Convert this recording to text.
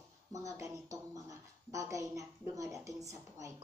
Mga ganitong mga bagay na dumadating sa buhay ko.